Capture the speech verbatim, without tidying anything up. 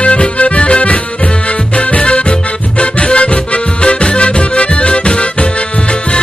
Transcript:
(no speech)